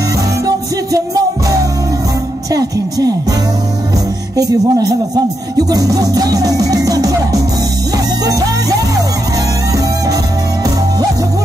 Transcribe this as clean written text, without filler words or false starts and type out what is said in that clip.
Don't sit alone, tack and tack. If you wanna have a fun, you can go down and spend some cash. Let the good times roll. Let the good